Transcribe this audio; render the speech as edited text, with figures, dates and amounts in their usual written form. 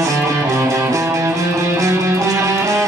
(no speech)